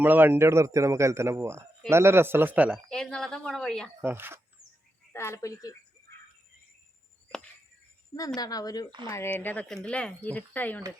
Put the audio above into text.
നമ്മളെ വണ്ടി അവിടെ നിർത്തി നമുക്ക് അതിൽ തന്നെ പോവാം. നല്ല രസമുള്ള സ്ഥലാ. എഴുന്നള്ളത്തം പോണ വഴിയാ. ആ. താലപ്പൊലിക്ക്. ഇന്നെന്താണ് ഒരു മഴേന്റെ അതൊക്കെ ഉണ്ട് അല്ലേ, ഇരുട്ടായോണ്ട്.